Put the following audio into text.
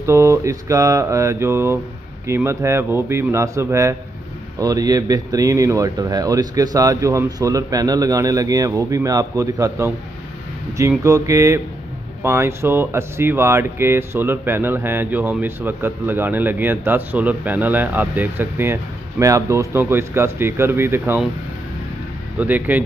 तो इसका जो कीमत है वो भी मुनासिब है और ये बेहतरीन इन्वर्टर है। और इसके साथ जो हम सोलर पैनल लगाने लगे हैं वो भी मैं आपको दिखाता हूँ। जिंको के 580 वाट के सोलर पैनल हैं जो हम इस वक्त लगाने लगे हैं। 10 सोलर पैनल हैं, आप देख सकते हैं। मैं आप दोस्तों को इसका स्टिकर भी दिखाऊं तो देखें।